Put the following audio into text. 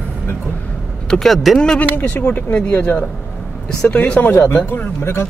बिल्कुल। तो क्या दिन में भी नहीं किसी को टिकने दिया जा रहा? इससे तो ये समझ आता है। बिल्कुल, मेरे ख्याल।